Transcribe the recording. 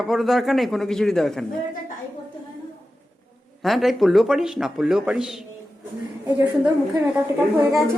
কাপড় দরকার নেই, কোনো কিছুরই দরকার নেই। হ্যাঁ, তাই পড়লেও পারিস, না পড়লেও পারিস। এই যে সুন্দর মুখের makeup take up হয়ে গেছে।